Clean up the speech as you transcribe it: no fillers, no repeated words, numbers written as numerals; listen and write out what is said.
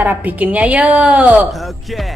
Cara bikinnya yuk.